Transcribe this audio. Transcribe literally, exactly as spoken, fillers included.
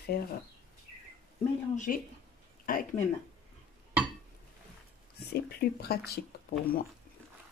Faire mélanger avec mes mains. C'est plus pratique pour moi.